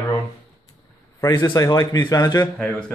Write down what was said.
Everyone. Fraser, say hi, community manager. Hey, what's going